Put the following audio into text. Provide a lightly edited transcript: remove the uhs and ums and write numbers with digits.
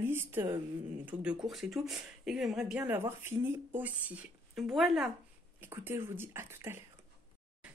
Liste, truc de course et tout, et que j'aimerais bien l'avoir fini aussi. Voilà. Écoutez, je vous dis à tout à l'heure.